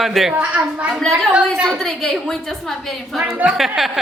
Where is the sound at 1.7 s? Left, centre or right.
Centre.